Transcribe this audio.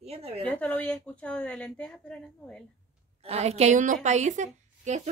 Tiene, ¿verdad? Yo esto lo había escuchado de lenteja, pero en las novelas. Ah, es que hay unos países que esto